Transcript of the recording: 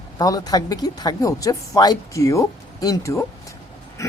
তাহলে থাকবে কি? থাকবে হচ্ছে 5 কিউব ইন্টু।